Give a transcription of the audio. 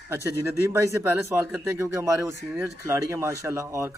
अच्छा जी, नदीम भाई से पहले सवाल करते हैं क्योंकि हमारे वो सीनियर खिलाड़ी हैं माशाल्लाह और।